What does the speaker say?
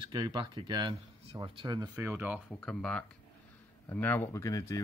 Just go back again. So I've turned the field off, we'll come back. And now what we're going to do